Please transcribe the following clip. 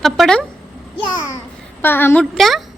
പപ്പടം, മുട്ട.